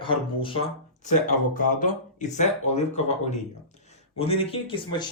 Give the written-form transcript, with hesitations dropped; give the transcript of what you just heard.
Гарбуша, це авокадо і це оливкова олія. Вони не тільки смачні.